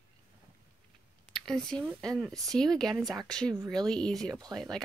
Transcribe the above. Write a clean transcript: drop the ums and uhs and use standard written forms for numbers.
And See You Again is actually really easy to play. Like,